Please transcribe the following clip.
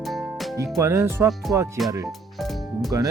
이과는 수학2와 기하를, 문과는